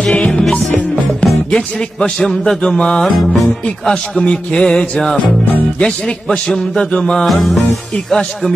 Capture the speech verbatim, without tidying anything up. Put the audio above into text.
Misin? Gençlik başımda duman, ilk aşkım ilk heyecan. Gençlik başımda duman, ilk aşkım.